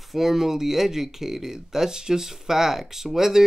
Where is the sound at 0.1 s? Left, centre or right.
Centre.